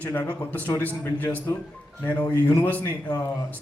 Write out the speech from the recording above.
కొత్త స్టోరీస్ని బిల్డ్ చేస్తూ నేను ఈ యూనివర్స్ని.